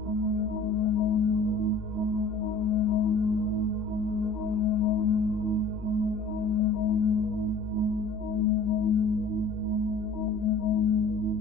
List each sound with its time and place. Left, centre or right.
0.4 s singing bowl: left
2.6 s singing bowl: left
4.6 s singing bowl: left
6.4 s music: left
8.4 s music: left
10.4 s singing bowl: left